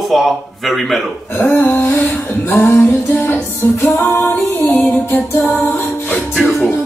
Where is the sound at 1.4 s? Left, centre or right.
Left.